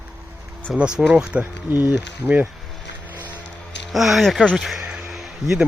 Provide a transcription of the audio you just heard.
Це в нас Ворохта, і ми, як кажуть, їдемо.